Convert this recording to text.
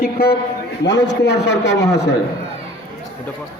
শিক্ষক মনোজ কুমার সরকার মহাশয়।